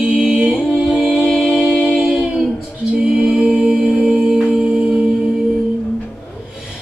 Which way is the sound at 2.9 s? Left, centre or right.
Centre.